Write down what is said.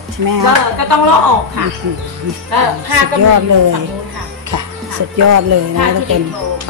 ใช่ไหมคะ ก็ต้องลอกออกค่ะ ก็ผ้าก็ สุดยอดเลย ฝั่งนู้นค่ะ ค่ะ สุดยอดเลยนะทุกคน ผ้าที่เด็กโต